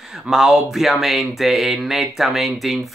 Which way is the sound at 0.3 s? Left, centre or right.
Centre.